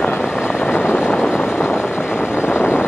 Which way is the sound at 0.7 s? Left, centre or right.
Left.